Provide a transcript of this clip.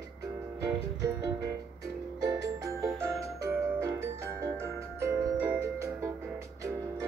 (no speech)